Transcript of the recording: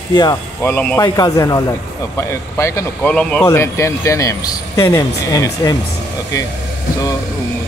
Yeah. Column of picas and all that. Pica no, column of 10 M's. 10 M's, M's, M's. Okay. So.